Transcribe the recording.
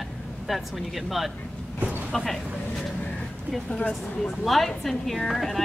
That's when you get mud. Okay, get the rest of these lights in here, and I